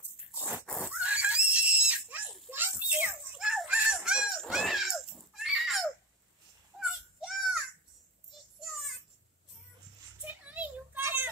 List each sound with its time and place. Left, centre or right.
0.3 s pig: centre
6.8 s children playing: centre
8.5 s child singing: centre
10.2 s a sound: centre